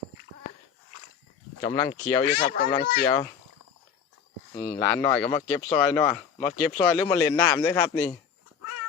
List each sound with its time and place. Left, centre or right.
1.6 s speech: centre
2.5 s speech: left
2.7 s speech: centre
4.5 s speech: centre